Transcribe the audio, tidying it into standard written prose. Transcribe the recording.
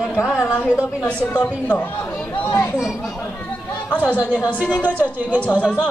梗係啦，去到邊度攝到邊度。阿財神爺頭先應該着住件財神衫。